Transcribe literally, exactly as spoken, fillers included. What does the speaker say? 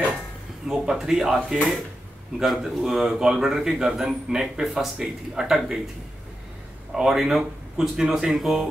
वो पथरी आके गर्द गॉल ब्लैडर के गर्दन नेक पे फंस गई थी, अटक गई थी और इन्हों कुछ दिनों से इनको।